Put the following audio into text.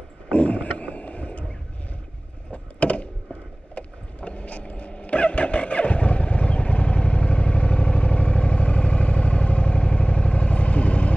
(no speech)